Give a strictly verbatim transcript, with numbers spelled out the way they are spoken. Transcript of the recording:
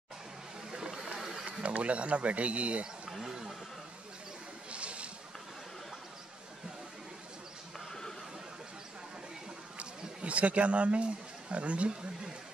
मैं बोला था ना बैठेगी ये। इसका क्या नाम है अरुण जी?